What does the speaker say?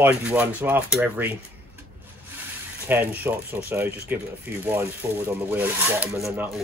Windy one, so after every 10 shots or so, just give it a few winds forward on the wheel at the bottom, and then that will